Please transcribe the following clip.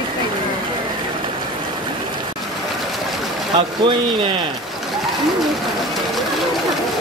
かっこいいね。